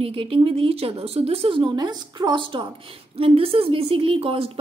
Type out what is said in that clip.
Communicating with each other. So this is known as crosstalk, and this is basically caused